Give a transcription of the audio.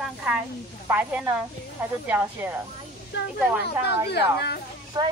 开，白天呢它就凋谢了，一个晚上而已哦。所以。